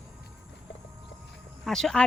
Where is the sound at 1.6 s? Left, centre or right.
Centre.